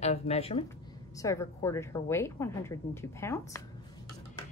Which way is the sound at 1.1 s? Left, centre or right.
Centre.